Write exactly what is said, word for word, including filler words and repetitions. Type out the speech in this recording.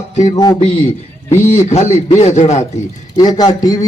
થી નો બી બી ખાલી બે જણાથી. એક આ ટીવી.